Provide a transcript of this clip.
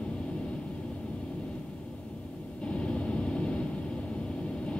(no speech)